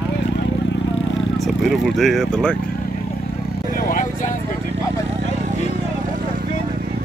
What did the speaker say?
It's a beautiful day at the lake.